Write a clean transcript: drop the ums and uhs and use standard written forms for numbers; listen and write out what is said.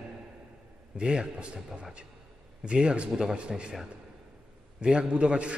Wie, jak postępować. Wie, jak zbudować ten świat. Wie, jak budować.